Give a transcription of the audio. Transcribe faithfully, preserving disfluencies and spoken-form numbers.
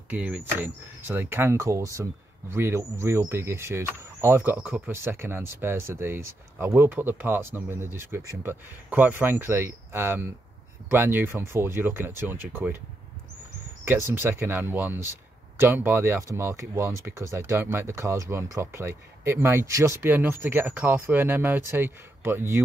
Gear it's in, so they can cause some real, real big issues. I've got a couple of second-hand spares of these. I will put the parts number in the description, but quite frankly, um, brand new from Ford, you're looking at two hundred quid. Get some second-hand ones. Don't buy the aftermarket ones because they don't make the cars run properly. It may just be enough to get a car through an M O T, but you